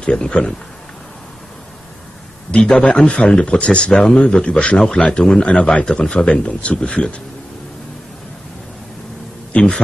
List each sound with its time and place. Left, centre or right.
0.0 s a man's voice: left
2.5 s a man's voice: centre
9.5 s a man's voice: left